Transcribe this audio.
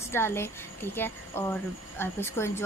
डालें, ठीक है, और आप इसको एंजॉय।